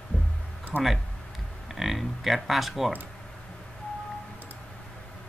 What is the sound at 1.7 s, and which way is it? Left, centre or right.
Speech, centre.